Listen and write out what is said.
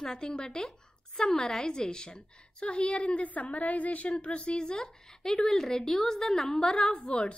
Nothing but a summarization. So here in the summarization procedure, it will reduce the number of words.